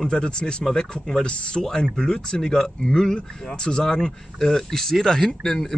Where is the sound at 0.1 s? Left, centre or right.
Left.